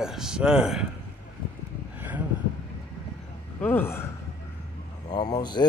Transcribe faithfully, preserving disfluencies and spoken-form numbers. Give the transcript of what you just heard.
Yes, sir. Whew. I'm almost there.